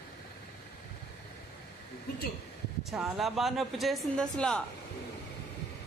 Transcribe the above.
చాలా బాగా నొప్పి చేసింది అసలు.